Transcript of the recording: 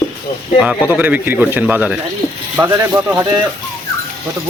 কত করে বিক্রি করছেন বাজারে? বাজারে গত হাটে গত।